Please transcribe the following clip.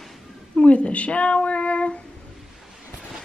With a shower.